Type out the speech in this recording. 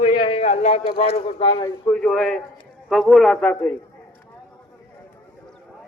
है अल्लाह तबारक व तआला इसको जो है कबूल अता करे।